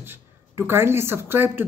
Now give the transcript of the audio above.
To kindly subscribe to